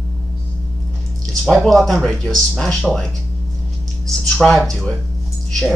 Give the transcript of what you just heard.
It's White Boy Lockdown Radio. Smash the like, subscribe to it, share.